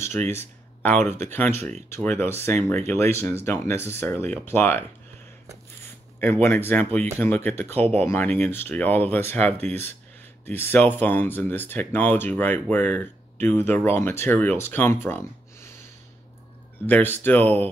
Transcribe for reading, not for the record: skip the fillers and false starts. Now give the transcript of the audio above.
Industries out of the country to where those same regulations don't necessarily apply. And one example, you can look at the cobalt mining industry. All of us have these cell phones and this technology, right? Where do the raw materials come from? They're still